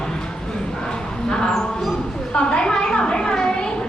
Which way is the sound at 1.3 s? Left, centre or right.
Centre.